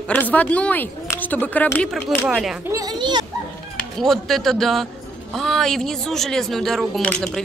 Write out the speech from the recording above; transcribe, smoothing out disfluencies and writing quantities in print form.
Разводной, чтобы корабли проплывали. Нет. Вот это да. А, и внизу железную дорогу можно провести.